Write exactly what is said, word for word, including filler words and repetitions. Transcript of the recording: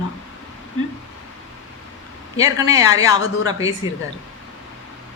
ம்? ஏற்கனவே யாரையோ அவதூறாக பேசியிருக்காரு.